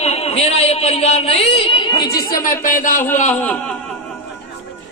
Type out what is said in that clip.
मेरा ये परिवार नहीं कि जिससे मैं पैदा हुआ हूँ।